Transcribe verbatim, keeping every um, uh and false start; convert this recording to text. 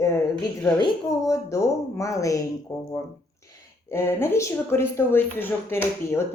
Від великого до маленького. Навіщо використовують жок-терапію? От.